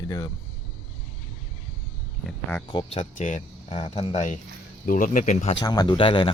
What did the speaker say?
เดิม เม็ดอาครบชัดเจนท่านใดดูรถไม่เป็นพาช่างมาดูได้เลยนะ